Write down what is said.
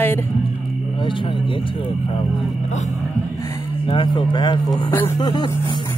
I was trying to get to it probably. Now I feel bad for him.